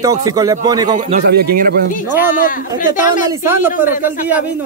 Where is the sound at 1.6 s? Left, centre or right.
Right.